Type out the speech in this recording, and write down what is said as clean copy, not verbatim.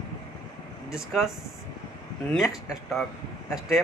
Discuss next step.